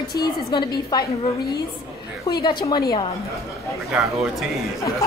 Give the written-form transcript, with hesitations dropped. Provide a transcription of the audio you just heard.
Ortiz is going to be fighting Ruiz. Who you got your money on? I got Ortiz.